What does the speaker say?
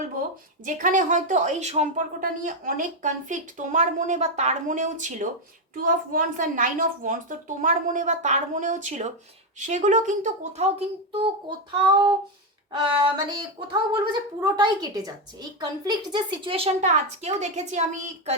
বলবো যেখানে হয়তো এই সম্পর্কটা নিয়ে অনেক কনফ্লিক্ট তোমার মনে বা তার মনেও ছিল, two of wands R nine of wands, তো তোমার মনে বা তার মনেও ছিল, সেগুলো কিন্তু কোথাও মানে কোথাও বলবো যে পুরোটাই কেটে যাচ্ছে। এই কনফ্লিক্ট যে সিচুয়েশনটা আজকেও দেখেছি আমি।